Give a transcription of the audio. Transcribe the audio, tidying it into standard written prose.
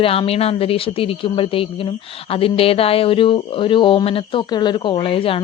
ഗ്രാമീണ അന്തരീക്ഷത്തിൽ ഇരിക്കുമ്പോഴത്തേക്കിനും അതിന്റേതായ ഒരു ഓമനത്വമൊക്കെ ഉള്ളൊരു കോളേജാണ്.